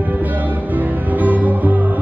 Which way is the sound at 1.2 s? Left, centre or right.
Right.